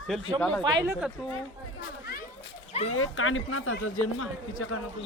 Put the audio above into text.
शंभू, पाहिलं का तू ते कानिफनाथाचा जन्म हत्तीच्या कानातून?